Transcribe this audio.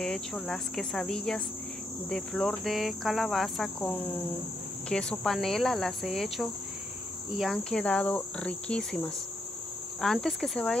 He hecho las quesadillas de flor de calabaza con queso panela, las he hecho y han quedado riquísimas. Antes que se vaya.